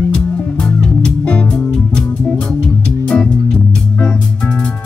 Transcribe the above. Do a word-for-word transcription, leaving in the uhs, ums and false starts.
(no speech)